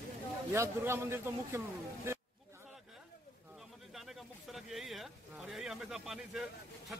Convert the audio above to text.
यह दुर्गा मंदिर तो मुख्य सड़क है, दुर्गा मंदिर जाने का मुख्य सड़क यही है और यही हमेशा पानी से।